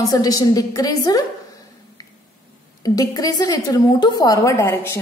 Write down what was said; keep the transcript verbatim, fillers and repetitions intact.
Concentration decreased, decreased, it will move to forward direction.